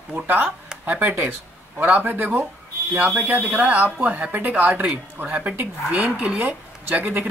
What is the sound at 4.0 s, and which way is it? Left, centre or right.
Speech, centre.